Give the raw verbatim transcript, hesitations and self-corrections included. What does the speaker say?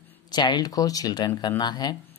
Child को children करना है।